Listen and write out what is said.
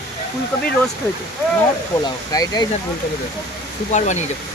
ফুলকপি রোস্ট হয়েছে। Not pulao, fried rice আর ফুলকপি রোস্ট super বানিয়েছে।